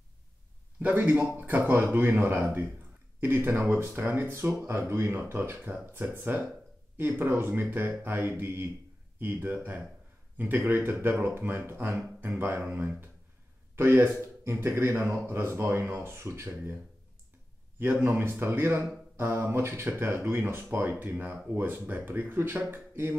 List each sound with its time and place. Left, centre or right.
0.7 s speech: right
17.7 s speech: right